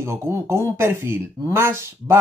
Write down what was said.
Con un perfil más bajo.